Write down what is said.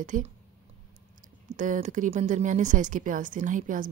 थे, तकरीबन दरमियाने साइज़ के प्याज थे, ना ही प्याज।